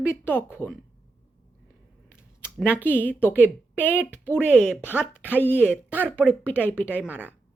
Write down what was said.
তখন, নাকি তোকে পেট পুড়ে ভাত খাইয়ে তারপরে পিটাই পিটাই মারা?